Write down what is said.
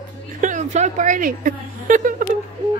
Vlog party.